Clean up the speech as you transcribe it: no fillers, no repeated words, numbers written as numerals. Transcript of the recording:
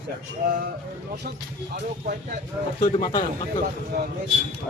নওশাদ, আরো কয়েকটা রয়েছে।